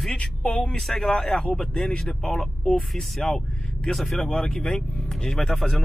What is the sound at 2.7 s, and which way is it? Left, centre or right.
Speech, centre.